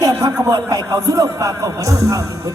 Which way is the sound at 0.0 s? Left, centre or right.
Right.